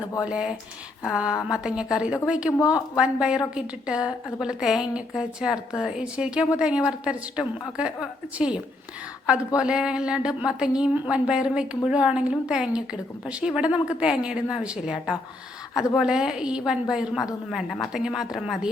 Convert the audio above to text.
അതുപോലെ മത്തങ്ങക്കറി ഇതൊക്കെ വയ്ക്കുമ്പോൾ വൻപയറൊക്കെ ഇട്ടിട്ട് അതുപോലെ തേങ്ങയൊക്കെ ചേർത്ത് ശരിക്കും തേങ്ങ വറുത്തരച്ചിട്ടും ഒക്കെ ചെയ്യും. അതുപോലെ അല്ലാണ്ട് മത്തങ്ങയും വൻപയറും വെക്കുമ്പോഴും ആണെങ്കിലും തേങ്ങയൊക്കെ എടുക്കും. പക്ഷേ ഇവിടെ നമുക്ക് തേങ്ങ ഇടുന്ന ആവശ്യമില്ല കേട്ടോ. അതുപോലെ ഈ വൻപയറും അതൊന്നും വേണ്ട, മത്തങ്ങ മാത്രം മതി.